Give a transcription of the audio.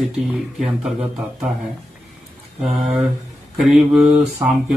City के अंतर्गत आता है। करीब शाम के।